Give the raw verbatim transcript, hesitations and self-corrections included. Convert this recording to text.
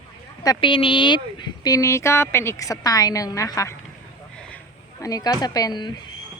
แต่ปีนี้ปีนี้ก็เป็นอีกสไตล์หนึ่งนะคะ อันนี้ก็จะเป็น